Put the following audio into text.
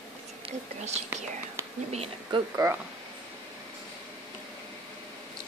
Good girl, Shakira. You're being a good girl.